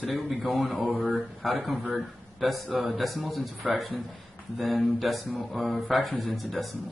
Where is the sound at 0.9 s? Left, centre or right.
Centre.